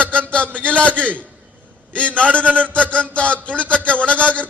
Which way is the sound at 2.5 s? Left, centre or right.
Right.